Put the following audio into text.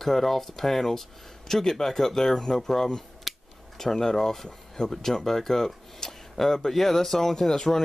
cut off the panels. But you'll get back up there, no problem. Turn that off, help it jump back up. But yeah, that's the only thing that's running.